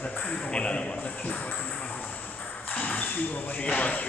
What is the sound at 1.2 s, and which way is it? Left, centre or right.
Music, left.